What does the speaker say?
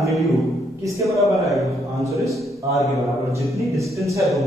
Magnitude किसके बराबर आएगा? Answer is are के बराबर। जितनी डिस्टेंस है।